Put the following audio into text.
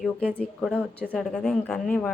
యూకేజీకి కూడా వచ్చేసాడు కదా, ఇంక అన్నీ.